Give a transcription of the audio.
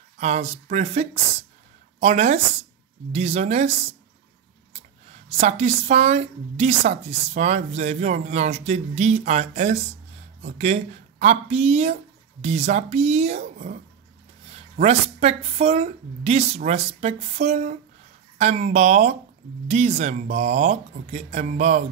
As prefix, honest, dishonest, satisfy, dissatisfy. Vous avez vu, on a ajouté dis, ok? Appear, disappear, hein? Respectful, disrespectful, embark, disembark, ok? Embark,